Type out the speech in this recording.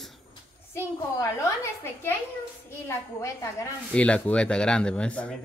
5 galones pequeños y la cubeta grande. Y la cubeta grande, pues.